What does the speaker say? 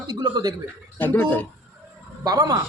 দিকগুলোকেও দেখবে। একদমই তাই। বাবা মা।